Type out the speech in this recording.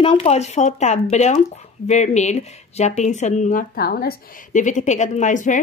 Não pode faltar branco, vermelho, já pensando no Natal, né? Devia ter pegado mais vermelho.